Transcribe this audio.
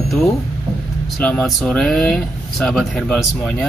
Selamat sore sahabat herbal semuanya.